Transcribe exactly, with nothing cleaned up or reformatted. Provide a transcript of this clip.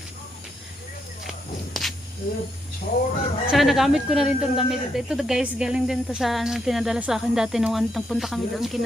Tsaka nagamit ko na rin itong damit ito. Ito guys, galing din to sa ano, pinadala sa akin dati nung ano, nagpunta kami doon kina.